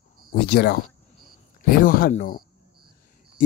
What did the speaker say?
ugeraho. Rero hano.